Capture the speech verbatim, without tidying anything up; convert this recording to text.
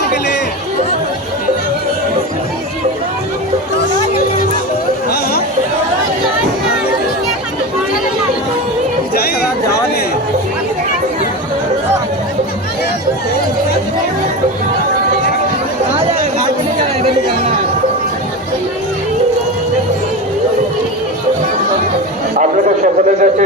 আপনাদের সকলের কাছে।